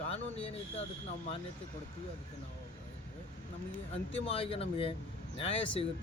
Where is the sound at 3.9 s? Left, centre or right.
Left.